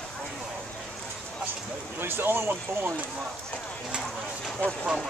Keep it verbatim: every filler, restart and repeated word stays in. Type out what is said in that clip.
Well, he's the only one born in Rome. Or from